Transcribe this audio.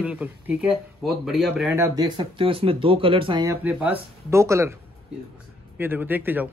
बिल्कुल। ठीक है, बहुत बढ़िया ब्रांड आप देख सकते हो। इसमें दो कलर्स आए हैं अपने पास। दो कलर, ये देखो, देखते जाओ।